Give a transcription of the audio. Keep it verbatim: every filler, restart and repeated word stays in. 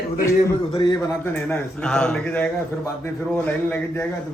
उधर ये उधर ये बनाते नहीं ना, इसलिए हाँ। लेके जाएगा, फिर बाद में फिर वो लाइन लेके जाएगा तो।